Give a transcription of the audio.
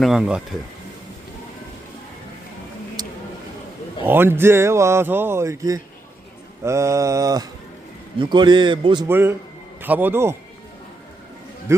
가능한 것 같아요. 언제 와서 이렇게 육거리 모습을 담아도.